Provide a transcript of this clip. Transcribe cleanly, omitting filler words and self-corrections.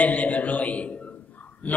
Per noi.